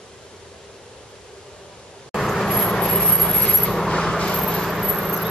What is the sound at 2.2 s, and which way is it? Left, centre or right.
Vehicle, centre.